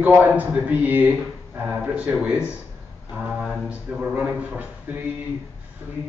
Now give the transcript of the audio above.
Got into the BA, British Airways, and they were running for three